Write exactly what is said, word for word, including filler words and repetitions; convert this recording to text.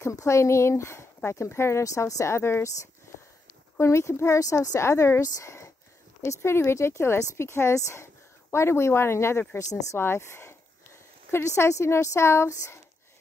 complaining, by comparing ourselves to others. When we compare ourselves to others, it's pretty ridiculous because why do we want another person's life? Criticizing ourselves.